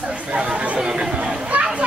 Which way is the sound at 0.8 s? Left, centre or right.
Centre.